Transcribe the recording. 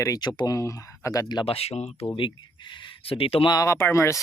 Diretso pong agad labas yung tubig. So dito mga ka-farmers,